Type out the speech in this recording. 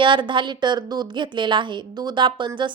अर्धा लिटर दूध घेतलेलं आहे. दूध आपण जसं